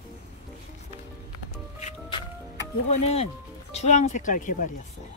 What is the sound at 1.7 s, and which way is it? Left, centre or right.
Music, left.